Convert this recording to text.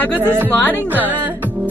How good's this lighting though?